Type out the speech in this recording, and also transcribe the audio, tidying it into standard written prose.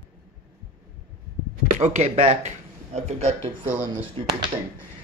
Okay, back. I forgot to fill in the stupid thing.